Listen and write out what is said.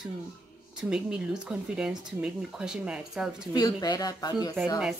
To make me lose confidence, to make me question myself, to make me feel better about feel bad yourself.